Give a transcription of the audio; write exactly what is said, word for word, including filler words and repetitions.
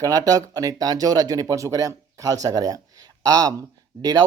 કર્ણાટક અને તાંજોર રાજ્યોને પણ શું કર્યા? ખાલસા કર્યા. આમ ડેલા.